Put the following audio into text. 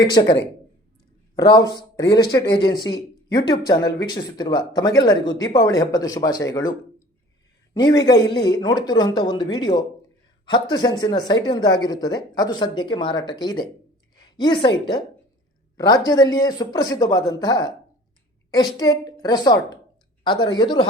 ವೀಕ್ಷಕರೇ, Rao's real estate agency YouTube channel ವೀಕ್ಷಿಸುತ್ತಿರುವ ತಮಗೆಲ್ಲರಿಗೂ ದೀಪಾವಳಿ ಹಬ್ಬದ ಶುಭಾಶಯಗಳು. ನೀವೀಗ ಇಲ್ಲಿ ನೋಡುತ್ತಿರುವಂಥ ಒಂದು ವಿಡಿಯೋ 10 ಸೆನ್ಸಿನ ಸೈಟಿನದಾಗಿರುತ್ತದೆ. ಅದು ಸದ್ಯಕ್ಕೆ ಮಾರಾಟಕ್ಕೆ ಇದೆ. ಈ ಸೈಟ್ ರಾಜ್ಯದಲ್ಲಿಯೇ ಸುಪ್ರಸಿದ್ಧವಾದಂತಹ ಎಸ್ಟೇಟ್ ರೆಸಾರ್ಟ್ ಅದರ ಎದುರು.